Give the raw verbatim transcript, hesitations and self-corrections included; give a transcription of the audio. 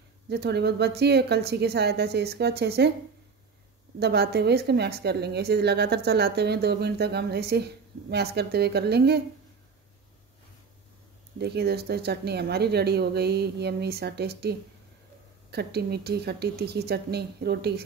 जो थोड़ी बहुत बची है कलछी की सहायता से इसको अच्छे से दबाते हुए इसको मैश कर लेंगे। इसे लगातार चलाते हुए दो मिनट तक हम ऐसे मैश करते हुए कर लेंगे। देखिए दोस्तों, चटनी हमारी रेडी हो गई, यम्मी सा टेस्टी खट्टी मीठी खट्टी तीखी चटनी रोटी।